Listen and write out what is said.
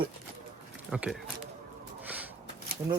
Ok.